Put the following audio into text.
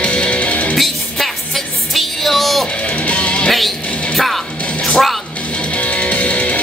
Beast cast in steel, Megatron.